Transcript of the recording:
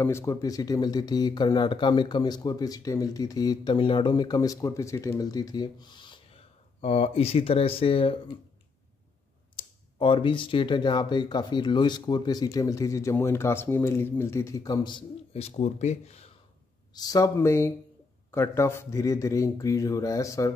कम score पे सीटें मिलती थी, कर्नाटका में कम स्कोर पे सीटें मिलती थी, तमिलनाडु में कम स्कोर पे सीटें मिलती थी। इसी तरह से और भी स्टेट है जहाँ पे काफ़ी लो स्कोर पे सीटें मिलती थी, जम्मू एंड कश्मीर में मिलती थी कम स्कोर पे। सब में कट ऑफ धीरे धीरे इंक्रीज हो रहा है।